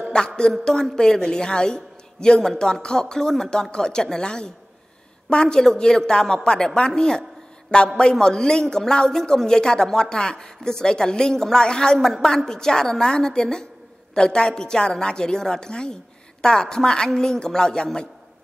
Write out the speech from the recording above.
ដាស់តឿនទាន់ពេលវេលាហើយ យើងមិនទាន់ខកខ្លួន មិនទាន់ខកចិត្តនៅឡើយ។ បានជាលោកយាយលោកតាមកបដិបត្តិនេះ ដើម្បីមកលីងកំឡោចហ្នឹង កុំនិយាយថាតែមាត់ថាគឺស្ដីថាលីងកំឡោចហើយមិនបានពិចារណាណាទៀតណា ត្រូវតែពិចារណាជារៀងរាល់ថ្ងៃ តើអាត្មាអញលីងកំឡោចយ៉ាងម៉េច?